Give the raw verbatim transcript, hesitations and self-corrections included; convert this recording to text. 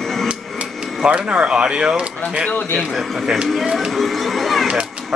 Pardon our audio. We can't But I'm still a gamer. get the- okay. Yeah.